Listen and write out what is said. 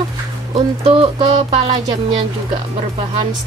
Untuk kepala jamnya juga berbahan